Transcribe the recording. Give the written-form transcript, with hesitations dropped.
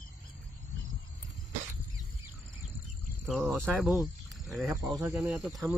तर असं आहे भाऊ, आणि ह्या पावसाच्याने आता थांबलो.